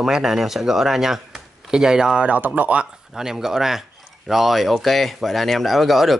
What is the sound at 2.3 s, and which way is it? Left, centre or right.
Speech, right.